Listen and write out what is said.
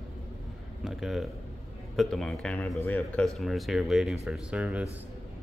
I'm not gonna put them on camera, but we have customers here waiting for service.